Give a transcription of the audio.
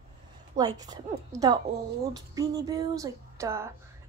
Like the old Beanie Boos, like the